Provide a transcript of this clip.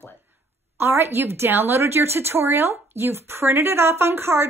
All right, you've downloaded your tutorial, you've printed it off on card.